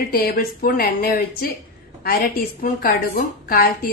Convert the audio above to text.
1 table spoon എണ്ണ ഒഴിച്ച് അര ടീസ്പൂൺ കടുകും കാൽ.